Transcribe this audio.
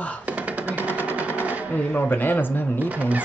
I need more bananas. I'm having knee pains.